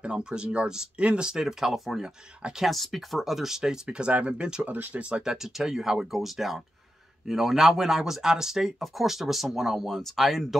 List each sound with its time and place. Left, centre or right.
0.0 s speech: centre
3.8 s speech: right
5.1 s speech: centre